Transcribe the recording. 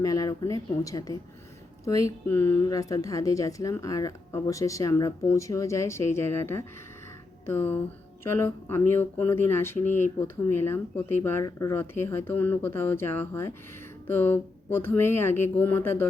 মেলার ওখানে পৌঁছাতে। তো এই রাস্তার ধার দিয়ে যাচ্ছিলাম আর অবশেষে আমরা পৌঁছেও যাই সেই জায়গাটা। তো চলো, আমিও কোনো দিন আসিনি, এই প্রথম এলাম। প্রতিবার রথে হয়তো অন্য কোথাও যাওয়া হয়। তো প্রথমেই আগে গোমাতার।